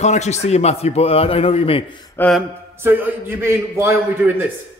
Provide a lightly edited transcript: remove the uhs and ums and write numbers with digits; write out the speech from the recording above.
Can't actually see you, Matthew, but I know what you mean. So you mean, why aren't we doing this?